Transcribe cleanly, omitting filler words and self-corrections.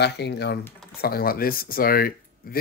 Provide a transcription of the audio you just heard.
Lacking on something like this. So